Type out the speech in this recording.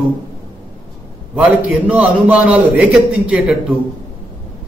వాళ్ళకి ఎన్నో అనుమానాలు రేకెత్తించేటట్టు.